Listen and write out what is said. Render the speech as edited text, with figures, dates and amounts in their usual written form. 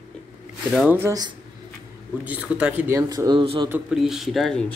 Transas. O disco tá aqui dentro, eu só tô com preguiça de tirar, gente.